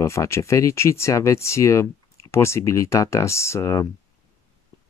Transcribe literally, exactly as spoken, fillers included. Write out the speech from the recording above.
Vă face fericiți, aveți posibilitatea să